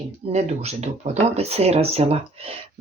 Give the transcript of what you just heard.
Не дуже до вподоби. Цей раз взяла.